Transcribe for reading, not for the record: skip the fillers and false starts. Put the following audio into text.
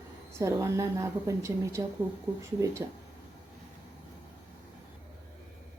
सर्वांना नागपंचमीच्या खूप खूप शुभेच्छा.